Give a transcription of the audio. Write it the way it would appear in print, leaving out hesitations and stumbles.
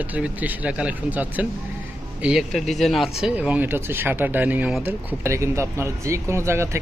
ভিতরে সেরা কালেকশন চাচ্ছেন, এই একটা ডিজাইন আছে এবং এটা হচ্ছে শাটার ডাইনিং আমাদের খুব কিন্তু আপনারা যে কোনো জায়গা থেকে।